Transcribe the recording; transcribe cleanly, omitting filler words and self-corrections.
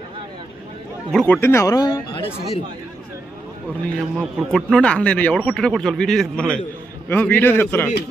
ఇప్పుడు కొట్టింది ఎవరు? అమ్మ ఇప్పుడు కొట్టినోడు నేను ఎవడు కొట్టాడో కొట్టు, వీడియో తీస్తున్నా, వీడియో తీస్తున్నా.